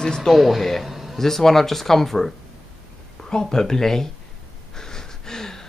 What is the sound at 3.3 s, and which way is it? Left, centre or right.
Speech, left.